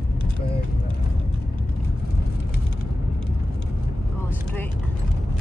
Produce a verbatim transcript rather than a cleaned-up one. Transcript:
Back now. Go straight.